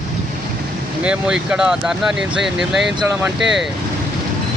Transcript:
మేము ఇక్కడ ధర్నా నిర్ణయించడం అంటే.